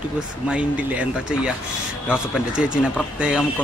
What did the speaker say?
Bus മൈൻഡില്ല, എന്താ ചെയ്യുക. ജോസഫിന്റെ ചേച്ചീനെ പ്രത്യേകം.